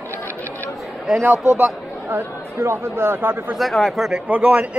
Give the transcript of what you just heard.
And now pull back, scoot off of the carpet for a second. All right, perfect. We're going.